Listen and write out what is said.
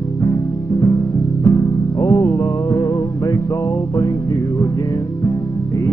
Oh, love makes all things new again.